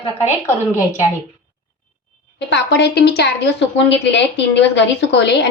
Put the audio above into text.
प्रकारे करून घ्यायचे आहेत. हे पापड आहेत ते मी 4 दिवस सुकवून घेतलेले आहेत, 3 दिवस घरी सुकवले.